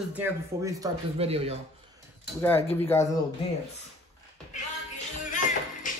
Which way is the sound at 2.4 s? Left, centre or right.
Centre.